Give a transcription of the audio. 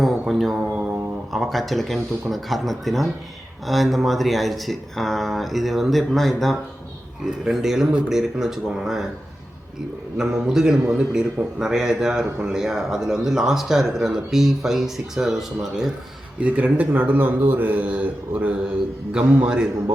கொஞ்சம் அவக்காச்சலுக்கேன்னு தூக்குன காரணத்தினால் இந்த மாதிரி ஆயிடுச்சு. இது வந்து எப்படின்னா, இதுதான் ரெண்டு எலும்பு இப்படி இருக்குன்னு வச்சுக்கோங்களேன். நம்ம முதுகெலும்பு வந்து இப்படி இருக்கும், நிறையா இதாக இருக்கும் இல்லையா? அதில் வந்து லாஸ்ட்டாக இருக்கிற அந்த P5 6 அதை சொன்னார். இதுக்கு ரெண்டுக்கு நடுவில் வந்து ஒரு ஒரு கம் மாதிரி இருக்கும்.